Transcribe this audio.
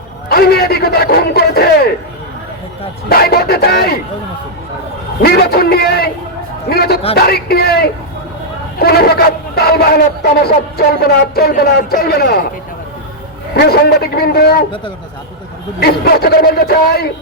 আইনি তারা খুন করেছে। তাই বলতে চাই, নির্বাচন নিয়ে, নির্বাচন তারিখ নিয়ে কোন প্রকার তাল বাহানা তামাশা চলবে না, চলবে না, চলবে না। প্রিয় সাংবাদিক বিন্দু, স্পষ্ট করে বলতে চাই।